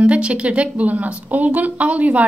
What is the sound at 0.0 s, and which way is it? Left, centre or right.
A woman's voice, right.